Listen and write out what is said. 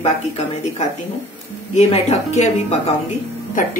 बाकी का मैं दिखाती हूँ। ये मैं ढक के अभी पकाऊंगी 30।